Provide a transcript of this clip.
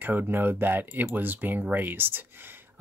Code know that it was being raised.